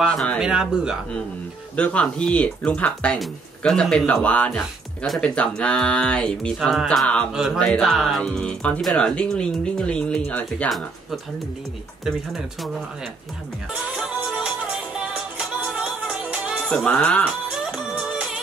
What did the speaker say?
ใช่ ไม่น่าเบื่อ ด้วยความที่ลุงผักแต่งก็จะเป็นแบบว่าเนี่ยก็จะเป็นจำง่าย มีท่อนจำ เออท่อนจำ ใดๆท่อนที่เป็นแบบลิงลิงลิงลิงลิงอะไรสักอย่างอ่ะ เปิดท่อนลิลลี่ดิจะมีท่อนหนึ่งชอบว่าอะไรอะที่ทำอย่างเงี้ย สวยมาก